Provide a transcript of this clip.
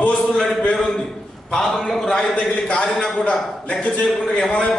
అపోస్తులని పేరుంది. పాదములకు రాయి తగిలి కాలినా కూడా లెక్క చేయకుండా హిమాలయ.